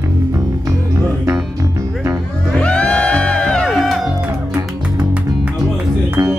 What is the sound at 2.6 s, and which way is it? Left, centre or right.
Music, centre.